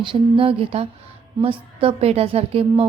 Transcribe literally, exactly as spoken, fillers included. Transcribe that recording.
Tension न घेता मस्त पेढ्यासारखे मऊ.